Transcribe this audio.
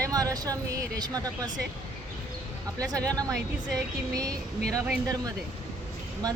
जय महाराष्ट्र. मी रेश्मा तपासे. आपल्या सगळ्यांना माहितीच आहे की मी मीरा भाईंदरमध्ये.